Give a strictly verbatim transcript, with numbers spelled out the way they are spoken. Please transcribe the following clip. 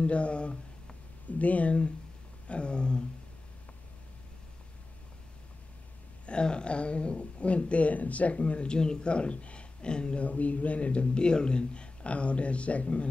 Uh, then uh, I, I went there in Sacramento Junior College, and uh, we rented a building out at Sacramento.